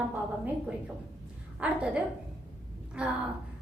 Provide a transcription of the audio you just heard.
பாவமே குறிக்கும். அடுத்தது.